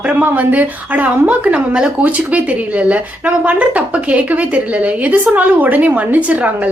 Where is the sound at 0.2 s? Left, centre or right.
Right.